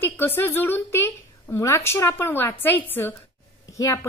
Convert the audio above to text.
ते कसं जोडून ते मुळाक्षर आपण वाचायचं हे आपण.